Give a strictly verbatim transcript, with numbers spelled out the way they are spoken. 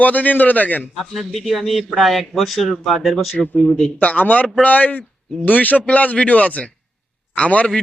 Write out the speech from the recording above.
কতদিন ধরে দেখেন? আপনার ভিডিও আমি প্রায় এক বছর বা দেড় বছর উপরে দেখি। তা আমার প্রায় দুইশো প্লাস ভিডিও আছে আমার।